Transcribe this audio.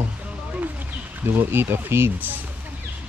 They will eat aphids.